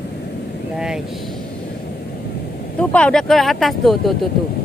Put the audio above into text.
Guys. Tuh Pak, udah ke atas tuh, tuh, tuh, tuh.